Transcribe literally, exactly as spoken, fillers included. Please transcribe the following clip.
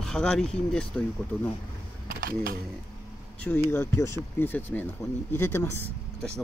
はがり品ですということの、えー、注意書きを出品説明の方に入れてます。私ど。